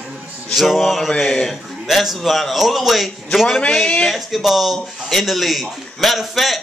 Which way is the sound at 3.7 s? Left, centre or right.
Centre.